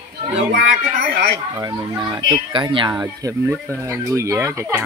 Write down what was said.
Qua cái tới rồi. Rồi mình chúc cả nhà xem clip vui vẻ và chào.